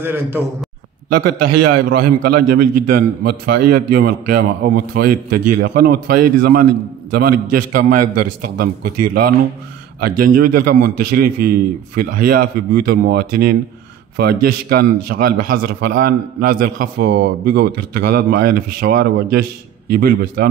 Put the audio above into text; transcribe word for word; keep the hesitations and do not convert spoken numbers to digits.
انتهوا. لك التحية إبراهيم، كلام جميل جدا. مدفعية يوم القيامة أو مدفعية ثقيلة يا أخوانا. مدفعية دي زمان زمان الجيش كان ما يقدر يستخدم كثير، لأنه الجنجويد كانوا منتشرين في في الأحياء، في بيوت المواطنين، فالجيش كان شغال بحذر. فالآن نازل خفوا، بقوا ارتكازات معينة في الشوارع والجيش يبلبس لأنه.